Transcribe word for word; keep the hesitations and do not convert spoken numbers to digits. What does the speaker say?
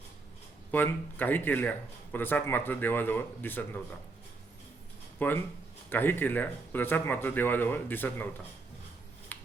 पण काही केल्या प्रसाद मात्र देवाजवळ दिसत नव्हता. पण काही केल्या प्रसाद मात्र देवाजवळ दिसत नव्हता.